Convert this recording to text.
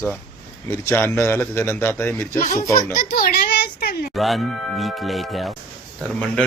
मिरच्या आणणं झालं, त्याच्यानंतर आता हे मिरच्या सुकवणं. फक्त थोडा वेळच थांबणार. One week later. तर मंडळी.